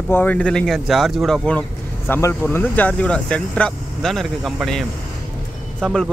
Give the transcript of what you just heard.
போக வேண்டியது இல்லைங்க, ஜார்ஜ் கூட போகணும். சம்பல்பூர்லேருந்து ஜார்ஜ் கூட சென்ட்ரா தானே இருக்குது கம்பெனி. சம்பல்பூர்.